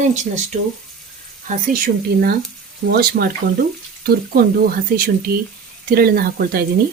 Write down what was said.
ಇಂಚಿನಷ್ಟು ಹಸಿ ಶುಂಠಿನ ವಾಶ್ ಮಾಡಿಕೊಂಡು ತುರ್ಕೊಂಡು ಹಸಿ ಶುಂಠಿ ತಿರುಳನ್ನು ಹಾಕ್ಕೊಳ್ತಾ ಇದ್ದೀನಿ.